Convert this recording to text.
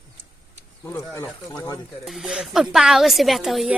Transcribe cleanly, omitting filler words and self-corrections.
বন্ধু এলো তোমার খাওয়াই দিই। ওর পা গেছে ব্যথা হইয়া।